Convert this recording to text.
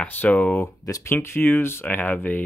So this pink fuse, I have a